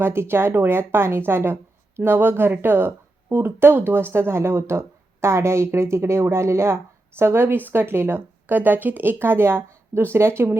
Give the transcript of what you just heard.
तिच्या डोळ्यात पाणीच आलं. नवं घरटं पुरतं उद्ध्वस्त झालं होतं. काड्या इकडे तिकडे उडालेल्या, सगळं विस्कटलेलं. कदाचित एखाद्या दुसऱ्या चिमणीने.